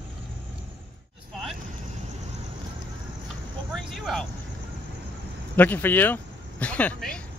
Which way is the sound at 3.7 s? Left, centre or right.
Centre.